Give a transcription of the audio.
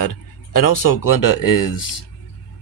And also, Glenda is.